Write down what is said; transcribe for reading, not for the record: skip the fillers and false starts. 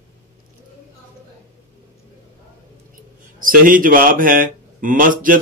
सही जवाब है मस्जिद।